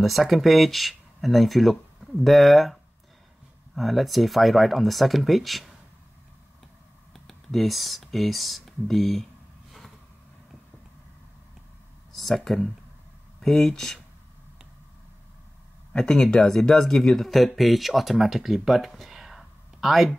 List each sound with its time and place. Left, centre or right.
0.0 s speech: centre
7.2 s speech: centre
12.1 s a sound: centre
12.4 s speech: centre
16.0 s speech: centre